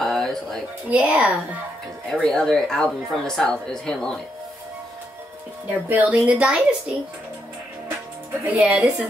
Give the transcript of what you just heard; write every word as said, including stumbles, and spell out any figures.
Like, yeah. Because every other album from the South is him on it. They're building the dynasty. But yeah, this is.